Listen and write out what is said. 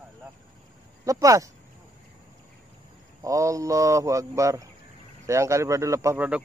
Lepas. Allahu Akbar. Sayang kali, brother, lepas, brother.